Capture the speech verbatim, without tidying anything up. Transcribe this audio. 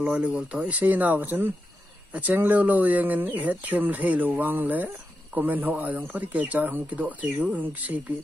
Loi le gol to isi na wa chun a cheng leo lo yang in het them thei lo wang le comment ho a jong phari ke cha hong ki do the yu hong si pi.